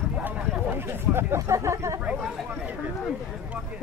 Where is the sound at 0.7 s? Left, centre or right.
Right.